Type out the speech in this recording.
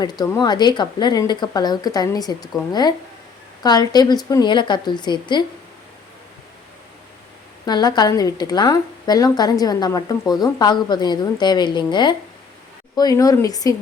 எடுத்தோமோ அதே கப்பில் 2 கப் அளவுக்கு தண்ணி சேர்த்துக்கோங்க. 1/4 டேபிள் ஸ்பூன் ஏலக்காய் தூள் சேர்த்து நல்லா கலந்து விட்டுக்கலாம். வெல்லம் கரைஞ்சி வந்தால் மட்டும் போதும், பாகுபதம் எதுவும் தேவையில்லைங்க. இப்போது இன்னொரு மிக்சிங்